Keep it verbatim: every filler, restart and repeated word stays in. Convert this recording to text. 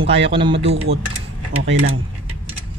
Kung kaya ko na madukot, okay lang.